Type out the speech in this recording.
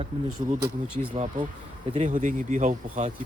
Так мене желудок вночі злапав. Я 3 години бігав по хаті.